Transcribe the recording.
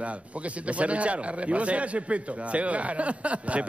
Porque si te pones a Y vos eras Gepetto. Claro.